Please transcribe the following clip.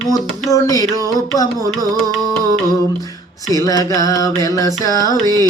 ముద్రుని రూపములో శిలగా వెలసావే.